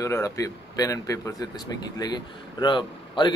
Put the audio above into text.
र एउटा pain and paper थियो, त्यसमै गीत लेखेँ र अलिकति।